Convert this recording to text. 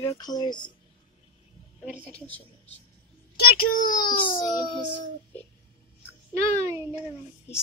Favorite color is Red tattoo. Tattoo. He's saying his No, never mind.